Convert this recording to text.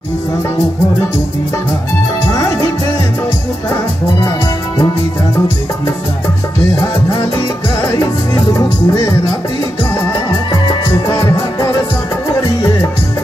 মুখৰ দুনিশা হাঁহিতে মুকুতা সৰা, তুমি জানো দেখিছা? দেহা ঢালি গাইছিলো ওৰে ৰাতি গান, চোতাৰ হাতৰ চাপৰিয়ে।